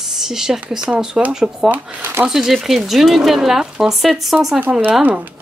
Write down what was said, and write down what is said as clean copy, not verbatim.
Si cher que ça en soi, je crois. Ensuite j'ai pris du Nutella en 750 grammes.